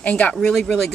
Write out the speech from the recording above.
and got really, really